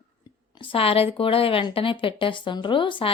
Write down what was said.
Sir అది కూడా వెంటనే పెట్టేస్తుండ్రు.